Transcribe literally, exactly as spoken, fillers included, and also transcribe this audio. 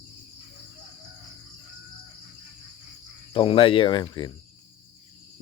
ตรงได้เยอะไหมเมื่อคืน?